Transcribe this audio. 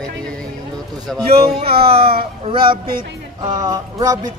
Pwede rin luto sa baboy. Yung rabbit.